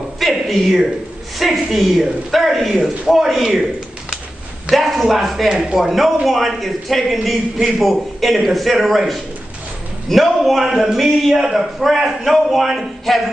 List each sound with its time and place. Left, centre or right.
0.2 s a sound: centre
1.4 s a man's voice: centre
4.6 s a man's voice: centre
5.5 s speech: centre
5.8 s a man's voice: centre